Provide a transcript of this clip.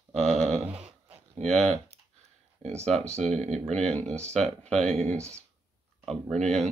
Yeah, it's absolutely brilliant. The set plays are brilliant.